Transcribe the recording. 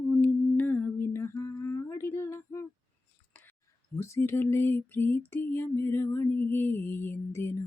ನಿನ್ನ ವಿನ ಹಾಡಿಲ್ಲ. ಉಸಿರಲೇ ಪ್ರೀತಿಯ ಮೆರವಣಿಗೆ ಎಂದೆನ.